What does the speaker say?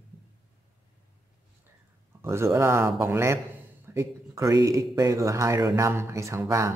Ở giữa là bóng led Cree XPG2R5 ánh sáng vàng.